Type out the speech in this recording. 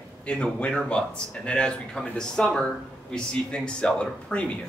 In the winter months. And then as we come into summer, we see things sell at a premium.